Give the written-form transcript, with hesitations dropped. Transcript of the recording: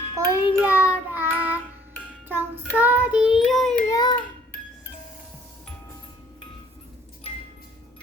울려라 종소리 울려.